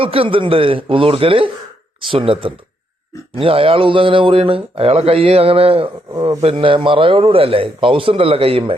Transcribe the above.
എന്തുണ്ട്? വുളു കൊടുക്കല് സുന്നത്തുണ്ട്. ഇനി അയാൾ വുളു എങ്ങനെ മുറിയണ്? അയാളെ കൈ അങ്ങനെ പിന്നെ മറയോടുകൂടെ അല്ലേ, ഗ്ലൗസ് ഉണ്ടല്ലോ കയ്യുമ്മേ.